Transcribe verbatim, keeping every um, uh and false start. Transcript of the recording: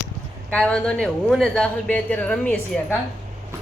કાંઈ વાંધો નહીં, હું ને જાહલ બે અત્યારે રમીએ છીએ કા.